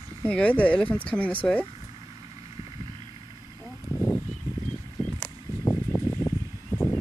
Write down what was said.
Here you go, the elephant's coming this way.